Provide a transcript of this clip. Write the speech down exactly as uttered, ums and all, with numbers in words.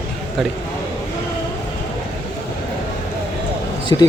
ಗಾಡಿ. ಸಿಟಿ.